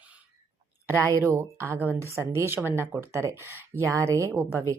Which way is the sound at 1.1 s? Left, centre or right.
Right.